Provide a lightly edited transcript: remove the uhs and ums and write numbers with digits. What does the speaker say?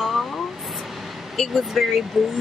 It was very bougie.